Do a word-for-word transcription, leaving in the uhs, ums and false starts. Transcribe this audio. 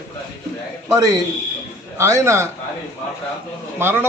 మరి ఆయన మరణం.